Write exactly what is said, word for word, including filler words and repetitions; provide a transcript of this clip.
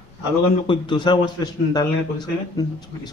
अब अगर हम लोग कोई दूसरा वॉच फेस डालने की कोशिश करेंगे।